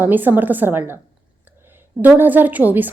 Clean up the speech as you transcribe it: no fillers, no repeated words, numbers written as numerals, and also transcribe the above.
स्वामी समर्थ सर्वांना. 2024.